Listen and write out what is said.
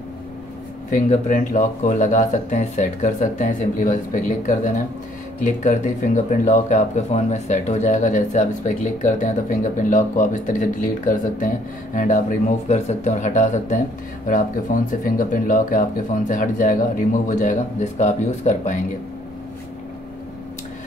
Fingerprint lock को लगा सकते हैं, सेट कर सकते हैं। सिंपली बस इस पर क्लिक कर देना है। क्लिक करते ही फिंगरप्रिंट लॉक आपके फ़ोन में सेट हो जाएगा। जैसे आप इस पर क्लिक करते हैं तो फिंगरप्रिंट लॉक को आप इस तरह से डिलीट कर सकते हैं एंड आप रिमूव कर सकते हैं और हटा सकते हैं, और आपके फ़ोन से फिंगरप्रिंट लॉक है आपके फ़ोन से हट जाएगा, रिमूव हो जाएगा, जिसका आप यूज़ कर पाएंगे।